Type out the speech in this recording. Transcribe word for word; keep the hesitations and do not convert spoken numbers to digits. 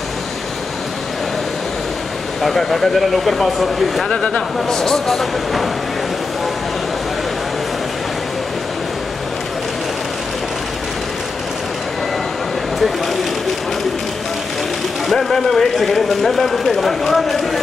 काका काका जरा लवकर पास हो प्लीज. दादा दादा. Ma'am ma'am ma'am एक second ma'am ma'am रुकिएगा ma'am.